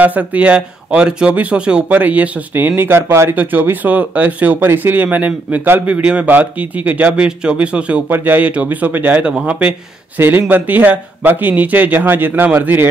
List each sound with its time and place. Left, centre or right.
0.0 s speech: right